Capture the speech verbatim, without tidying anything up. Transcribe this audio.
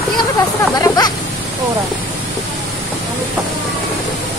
Iya, apa bahasa kabar, Mbak? Ora.